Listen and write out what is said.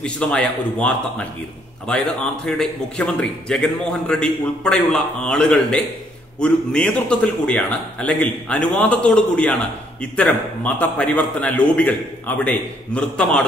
വിശദമായ ഒരു വാർത്ത നൽകിയിരുന്നു. അതായത് ആന്ധ്രയുടെ മുഖ്യമന്ത്രി ജഗൻമോഹൻ റെഡ്ഡി ഉൾപ്പെടെയുള്ള ആളുകളുടെ ഒരു നേതൃത്വത്തിൽ കൂടിയാണ്, അല്ലെങ്കിൽ അനുവാദത്തോടു കൂടിയാണ് ഇത്തരം മതപരിവർത്തന ലോബികൾ അവിടെ നൃത്തമാടുന്നത്.